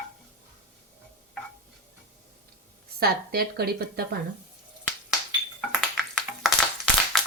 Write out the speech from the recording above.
7 ते 8 कढीपत्ता पानं.